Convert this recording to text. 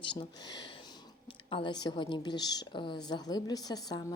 Але сьогодні більш заглиблюся саме.